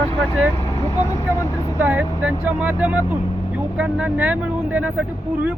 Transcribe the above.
महाराष्ट्राचे उपमुख्यमंत्री सुद्धा आहेत, त्यांच्या माध्यमातून युवकांना न्याय मिळवून देण्यासाठी पूर्वी.